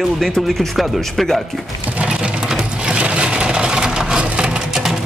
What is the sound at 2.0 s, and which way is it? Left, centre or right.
Sewing machine, right.